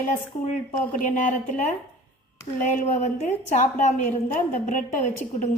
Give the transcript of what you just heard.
இல்லை ஸ்கூல் போகக்கூடிய நேரத்தில் பிள்ளைகளுவ வந்து சாப்பிடாம இருந்தால் இந்த ப்ரெட்டை வச்சு கொடுங்க.